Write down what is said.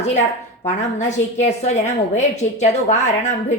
ചിലർ പണം നശിക്കെ സ്വജനം ഉപേക്ഷിച്ചതു കാരണം.